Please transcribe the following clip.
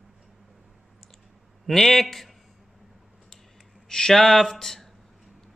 Neck, shaft.